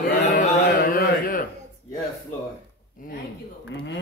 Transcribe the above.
Right. Yes, Lord. Thank you, Lord.